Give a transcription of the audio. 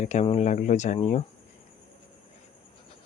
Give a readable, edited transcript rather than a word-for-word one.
কেমন লাগলো জানিও।